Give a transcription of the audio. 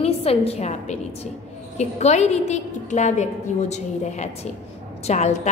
સંખ્યા આપેલી છે કે કઈ રીતે કેટલા વ્યક્તિઓ જઈ રહ્યા છે, ચાલતા.